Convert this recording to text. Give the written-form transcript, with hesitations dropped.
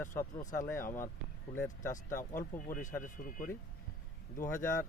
2017 সালে আমার ফুলের চাষটা অল্প পরিসরে শুরু করি। 2000।